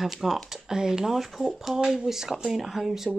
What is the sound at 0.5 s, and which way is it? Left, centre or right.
Speech, centre.